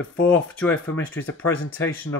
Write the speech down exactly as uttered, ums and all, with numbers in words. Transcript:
The fourth joyful mystery is the presentation of